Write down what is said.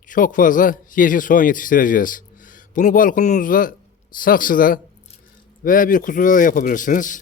Çok fazla yeşil soğan yetiştireceğiz. Bunu balkonunuzda, saksıda veya bir kutuda da yapabilirsiniz.